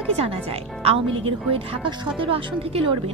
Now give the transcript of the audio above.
জানা যায়, আওয়ামী লীগের হয়ে ঢাকা 17 আসন থেকে লড়বেন।